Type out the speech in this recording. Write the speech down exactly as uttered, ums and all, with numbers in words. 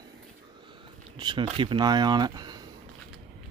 I'm just gonna keep an eye on it.